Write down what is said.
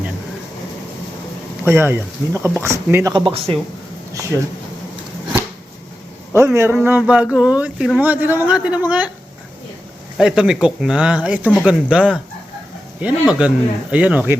Yan. Kaya yan. May nakabox eh, oh. Social. Oh, meron na bago, oh. Tingnan mo nga, tingnan mo nga, tingnan mo nga. Ay, ito may coke na. Ay, ito maganda. Yan ang maganda. Ayan, okay.